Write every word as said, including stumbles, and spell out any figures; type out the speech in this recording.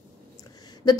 The